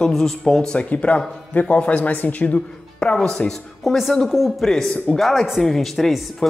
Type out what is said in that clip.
Todos os pontos aqui para ver qual faz mais sentido para vocês. Começando com o preço, o Galaxy M23 foi